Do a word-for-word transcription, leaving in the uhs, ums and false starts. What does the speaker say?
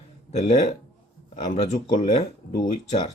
তাহলে আমরা যোগ করলে দুই চার।